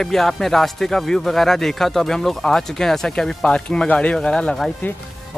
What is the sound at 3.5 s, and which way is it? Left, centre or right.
Speech, left.